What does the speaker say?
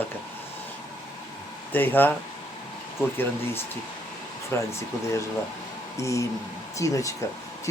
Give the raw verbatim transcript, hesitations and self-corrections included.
Тайга, кокер англійський, у Франції, коли я жила, і Тіночка.